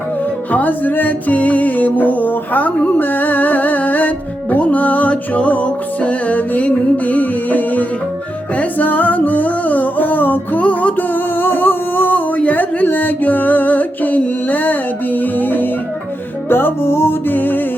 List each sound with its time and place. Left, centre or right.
0.5 s music: left